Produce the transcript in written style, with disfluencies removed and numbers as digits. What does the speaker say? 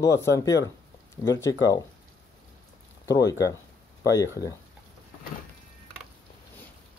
20 ампер, вертикал. Тройка. Поехали.